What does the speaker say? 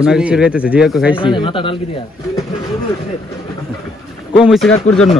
ওনার কিছু খাইতেছে, জি কাকু খাইছি। কম হইছে কাকুর জন্য।